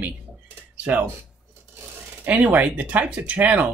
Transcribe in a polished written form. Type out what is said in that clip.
So anyway, the types of channels.